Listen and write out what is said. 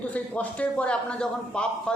সেই কষ্টের পরে আপনার যখন পাপ ক্ষয়।